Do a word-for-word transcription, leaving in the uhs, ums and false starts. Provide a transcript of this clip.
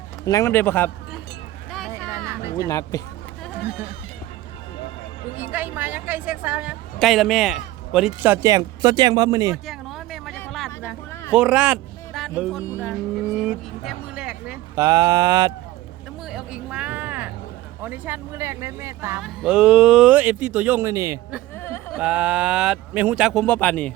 นั่งน้ำเด็บปะครับ ได้ค่ะ อุ้ยหนักไป อุ๋งอิงใกล้มายังใกล้เซ็กซาวยัง ใกล้ละแม่ วันนี้สอดแจ้งสอดแจ้งบ่มื้อนี้ แจ้งเนาะแม่มาจากโคราชนะ โคราช ด้านคนนะ เอฟ ซี อุ๋งอิงแต่มือแรกเลย ปาด แต่มือเอาอิงมาออดิชั่นมือแรกเลยแม่ตาม เออ เอฟ ซี ตัวยงเลยนี่ปาดแม่ฮู้จักผมบ่ปานนี่